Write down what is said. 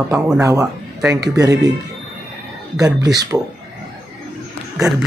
Pangunawa. Thank you very big. God bless po. God bless.